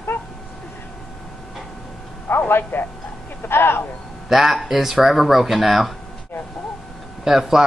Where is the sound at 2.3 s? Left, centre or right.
Left.